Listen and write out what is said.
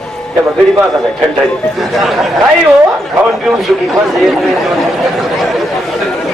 त्या गडी पाहता काय ठणठणी काही हो, खाऊन पिऊन सुखी, माणसं येत नाही.